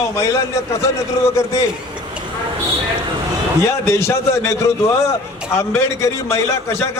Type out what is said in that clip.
महिलांनी कसं नेतृत्व करतील? या देशाचं नेतृत्व आंबेडकरी महिला कशा?